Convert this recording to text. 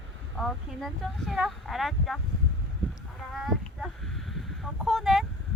귀는 좀 싫어. 알았어. 알았어. 코는?